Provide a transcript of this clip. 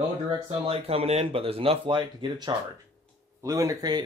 No direct sunlight coming in, but there's enough light to get a charge. Blue